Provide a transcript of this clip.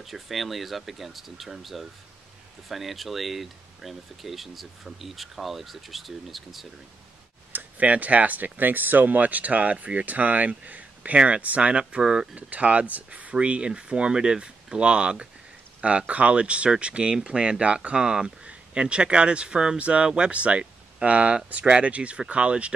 Your family is up against in terms of the financial aid ramifications from each college that your student is considering. Fantastic. Thanks so much, Todd, for your time. Parents, sign up for Todd's free informative blog, collegesearchgameplan.com, and check out his firm's website, strategiesforcollege.